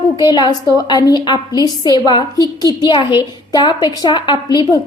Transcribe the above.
भुकेला असतो आणि आपली सेवा ही किती आहे त्यापेक्षा आपली भक्ती.